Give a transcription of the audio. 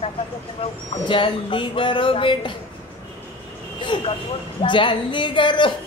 जल्दी करो बेटा, जल्दी करो।